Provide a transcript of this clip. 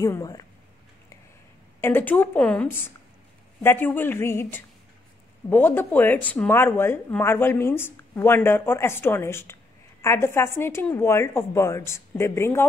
Humor. In the two poems that you will read, both the poets marvel, marvel means wonder or astonished, at the fascinating world of birds. They bring out